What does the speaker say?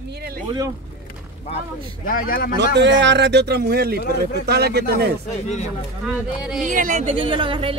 Julio. Ya la No te dejes agarrar de otra mujer, Lipe, respetá la que tenés. A ver, mírele, yo lo agarré.